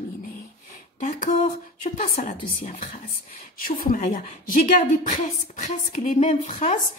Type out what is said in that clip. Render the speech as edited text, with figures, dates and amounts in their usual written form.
D'accord? Je passe à la deuxième phrase. شوفوا معايا. J'ai gardé presque, presque les mêmes phrases.